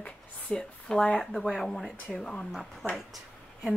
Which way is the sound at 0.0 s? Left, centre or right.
Centre.